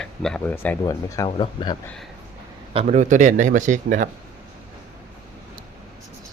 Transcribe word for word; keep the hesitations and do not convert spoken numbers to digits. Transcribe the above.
นะครับเออสายด่วนไม่เข้าเนาะนะครับ อ่ะมาดูตัวเด่นนะสมาชิกนะครับ